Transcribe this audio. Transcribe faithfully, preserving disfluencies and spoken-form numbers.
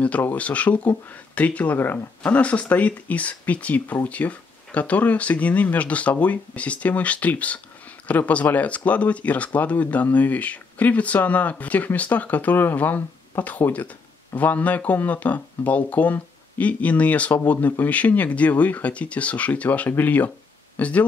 Метровую сушилку три килограмма. Она состоит из пяти прутьев, которые соединены между собой системой штрипс, которые позволяют складывать и раскладывать данную вещь. Крепится она в тех местах, которые вам подходят. Ванная комната, балкон и иные свободные помещения, где вы хотите сушить ваше белье. Сделана